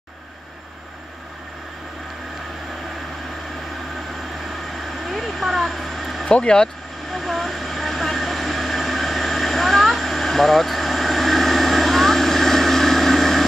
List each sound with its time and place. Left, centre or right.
5.0 s vehicle: centre
6.2 s speech: centre
7.1 s vehicle: centre